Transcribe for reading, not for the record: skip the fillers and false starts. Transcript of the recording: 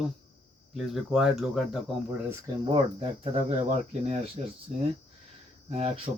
Please be quiet, look at the computer screen board. দেখতে থাকো, এবার কিনে এসেছি 100।